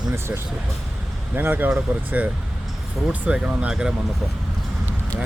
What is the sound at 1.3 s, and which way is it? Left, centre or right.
Speech, right.